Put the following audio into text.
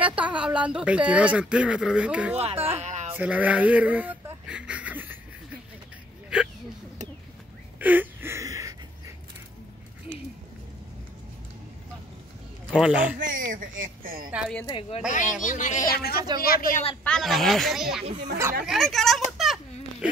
¿Qué están hablando ustedes? 22 centímetros, dije que se la deja ir. Hola. Está bien de gordo. Muchacho gordo. Caramba está.